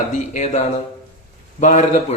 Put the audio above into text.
നദി ഏതാണ്? ഭാരതപ്പുഴ.